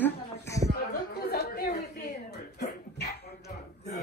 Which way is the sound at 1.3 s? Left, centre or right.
Left.